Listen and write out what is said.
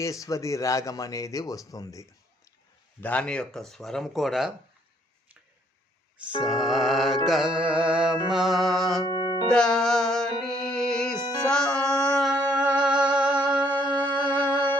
ఈశ్వరి రాగం అనేది వస్తుంది. దాని యొక్క స్వరం కూడా సా గ మ ద ని సా.